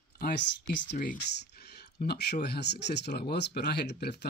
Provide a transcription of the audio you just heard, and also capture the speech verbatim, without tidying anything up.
Easter eggs. I'm not sure how successful I was, but I had a bit of fun.